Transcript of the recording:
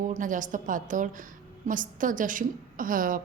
ना जास्त पातळ, मस्त जशी.